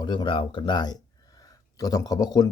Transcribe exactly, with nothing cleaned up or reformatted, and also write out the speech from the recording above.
เรื่องราวกันได้ ก็ต้องขอบพระคุณ